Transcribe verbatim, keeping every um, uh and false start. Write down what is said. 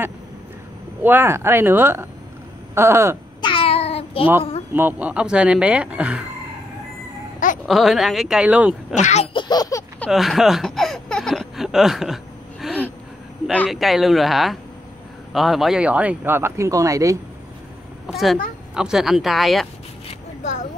Wow, ở đây nữa. Ờ. Một một ốc sên em bé. Ơi, nó ăn cái cây luôn. Nó ăn cái cây luôn rồi hả? Rồi bỏ vô vỏ đi. Rồi bắt thêm con này đi. Ốc sên, ốc sên anh trai á.